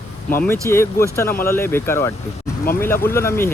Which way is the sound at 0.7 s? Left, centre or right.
Centre.